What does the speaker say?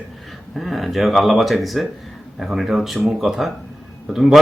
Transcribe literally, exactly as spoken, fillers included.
হ্যাঁ, যাই হোক, আল্লাহ বাঁচাই দিছে। এখন এটা হচ্ছে মূল কথা। তো তুমি।